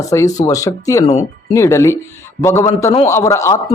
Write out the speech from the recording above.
ಸಹಿಸುವ ಶಕ್ತಿಯನ್ನು ನೀಡಲಿ. ಭಗವಂತನು ಅವರ ಆತ್ಮ.